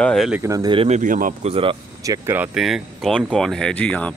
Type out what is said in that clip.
है, लेकिन अंधेरे में भी हम आपको ज़रा चेक कराते हैं कौन कौन है जी यहाँ।